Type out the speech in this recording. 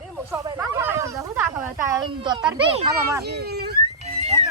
দরকার। খাবা মার।